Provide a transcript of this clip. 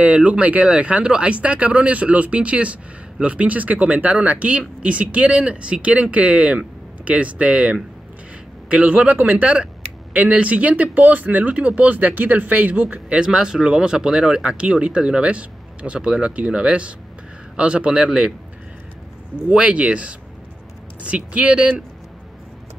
Luke Michael Alejandro. Ahí está, cabrones, los pinches que comentaron aquí. Y si quieren que los vuelva a comentar en el siguiente post, en el último post de aquí del Facebook. Es más, lo vamos a poner aquí ahorita de una vez. Vamos a ponerlo aquí de una vez. Vamos a ponerle: güeyes, si quieren.